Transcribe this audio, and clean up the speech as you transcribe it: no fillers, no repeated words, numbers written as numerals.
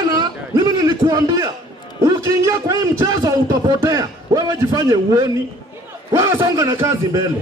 Mimi nilikuambia ukiingia kwa hii mchezo utapotea. Wewe jifanye uoni, wewe songa na kazi mbele.